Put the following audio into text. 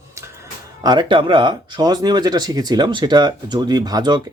আর একটা আমরা সহজ নিয়মে যেটা শিখেছিলাম, সেটা যদি ভাজক